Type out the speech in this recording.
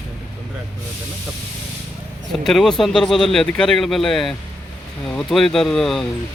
ಜನರಿಗೆ ತೊಂದರೆ ಆಗ್ತದೆ, ಅದೆಲ್ಲ ತಪ್ಪು. ಸರ್, ತೆರವು ಸಂದರ್ಭದಲ್ಲಿ ಅಧಿಕಾರಿಗಳ ಮೇಲೆ ಒತ್ತುವರಿದಾರರು.